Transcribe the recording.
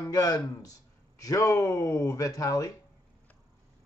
Guns, Joe Vitale.